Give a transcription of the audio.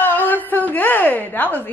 It was too good. That was